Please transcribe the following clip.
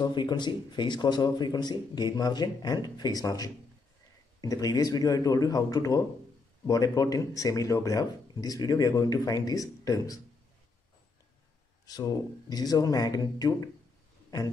Frequency, phase crossover frequency, gain margin and phase margin. In the previous video I told you how to draw Bode plot in semilog graph. In this video we are going to find these terms. So this is our magnitude and